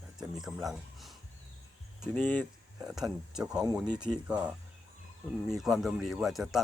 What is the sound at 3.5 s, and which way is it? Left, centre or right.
Speech, centre.